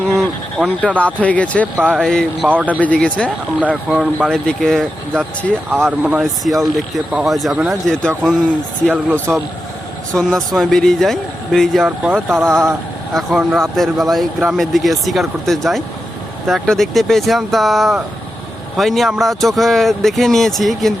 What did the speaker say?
অনেকটা রাত হয়ে গেছে, প্রায় 12টা বেজে গেছে। আমরা এখন বাড়ির দিকে যাচ্ছি। আর মনে হয় শিয়াল দেখতে পাওয়া যাবে না, যেহেতু এখন শিয়ালগুলো সব সন্ধ্যার সময় বেরিয়ে যায়। বেরিয়ে যাওয়ার পর তারা এখন রাতের বেলায় গ্রামের দিকে শিকার করতে যায়। তা একটা দেখতে পেয়েছিলাম, তা হয়নি, আমরা চোখে দেখে নিয়েছি, কিন্তু।